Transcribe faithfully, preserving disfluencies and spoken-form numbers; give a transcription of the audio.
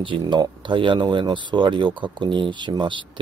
ジンのタイヤの上の座りを確認しまして。